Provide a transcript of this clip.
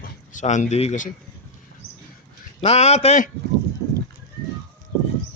Sunday kasi. Na ate!